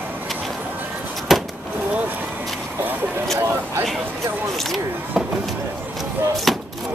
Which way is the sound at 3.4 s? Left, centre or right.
Right.